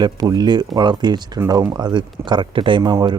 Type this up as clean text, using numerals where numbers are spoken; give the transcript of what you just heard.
പുല്ല് വളർത്തി വെച്ചിട്ടുണ്ടാവും. അത് കറക്റ്റ് ടൈമാകുമ്പോൾ അവർ.